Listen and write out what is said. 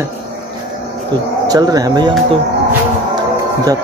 तो चल रहे हैं भैया हम तो।